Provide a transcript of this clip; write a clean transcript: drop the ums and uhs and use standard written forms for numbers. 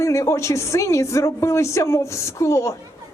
Очі сині зробилися, мов скло.